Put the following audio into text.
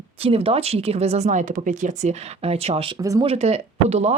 Ті невдачі, яких ви зазнаєте по п'ятірці чаш, ви зможете подолати.